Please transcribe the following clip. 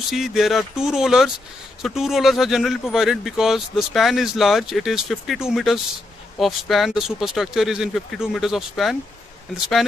See, there are two rollers. So two rollers are generally provided because the span is large. It is 52 meters of span. The superstructure is in 52 meters of span, and the span